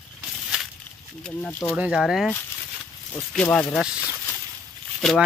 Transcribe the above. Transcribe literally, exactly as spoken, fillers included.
गन्ना तोड़ने जा रहे हैं, उसके बाद रस।